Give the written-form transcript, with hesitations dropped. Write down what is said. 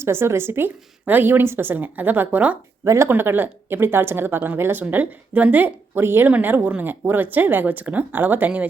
Special recipe, அதாவது evening ஸ்பெஷலுங்க, அதான் பார்க்க போகிறோம். வெள்ளை கொண்டக்கடலை எப்படி தாளிச்சுங்கிறத பார்க்கலாங்க. வெள்ளை சுண்டல் இது வந்து ஒரு 7 மணி நேரம் ஊறணுங்க. ஊற வச்சு வேக வச்சுக்கணும். அளவாக தண்ணி.